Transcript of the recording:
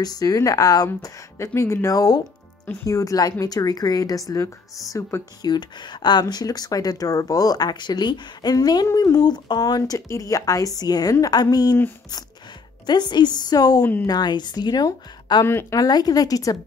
Soon. Let me know if you'd like me to recreate this look. Super cute. She looks quite adorable actually. And then we move on to Idia Aisien. I mean, this is so nice, you know. I like that it's a